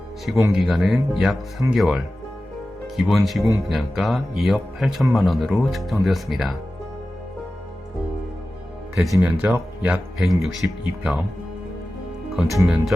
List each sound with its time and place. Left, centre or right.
0.3 s speech: centre
9.0 s speech: centre
12.4 s speech: centre